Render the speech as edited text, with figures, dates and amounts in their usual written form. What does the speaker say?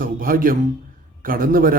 സൗഭാഗ്യം കടന്നു വരാൻ.